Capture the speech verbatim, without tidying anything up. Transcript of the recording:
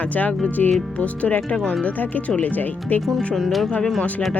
কাঁচা যে পোস্তর একটা গন্ধ থাকে চলে যায়। দেখুন সুন্দরভাবে মশলাটা।